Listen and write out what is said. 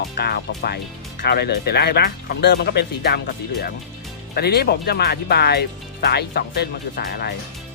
กาวกับไฟเข้าได้เลยเสร็จแล้วเห็นไหมของเดิมมันก็เป็นสีดำกับสีเหลือง แต่ทีนี้ผมจะมาอธิบายสายอีก2เส้นมันคือสายอะไร